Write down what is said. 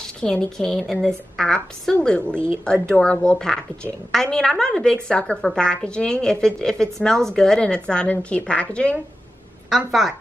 Candy cane in this absolutely adorable packaging. I mean, I'm not a big sucker for packaging. If it smells good and it's not in cute packaging, I'm fine.